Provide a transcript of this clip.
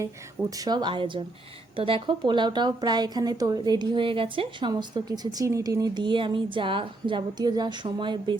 উৎসব আয়োজন। তো দেখো পোলাওটাও প্রায় এখানে তো রেডি হয়ে গেছে। সমস্ত কিছু চিনি টিনি দিয়ে আমি যা যাবতীয় যা সময়।